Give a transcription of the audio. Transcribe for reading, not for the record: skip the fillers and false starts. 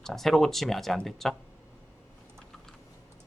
자, 새로 고침이 아직 안 됐죠?